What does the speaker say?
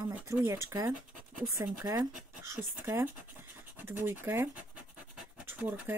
Mamy trójeczkę, ósemkę, szóstkę, dwójkę, czwórkę.